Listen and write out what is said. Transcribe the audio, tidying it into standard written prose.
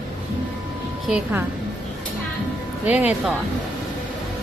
โอเคค่ะ แล้วยังไงต่อ